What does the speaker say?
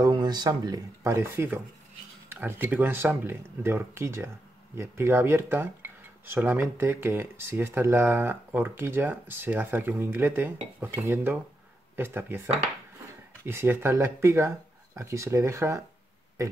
Un ensamble parecido al típico ensamble de horquilla y espiga abierta, solamente que si esta es la horquilla se hace aquí un inglete obteniendo esta pieza, y si esta es la espiga, aquí se le deja el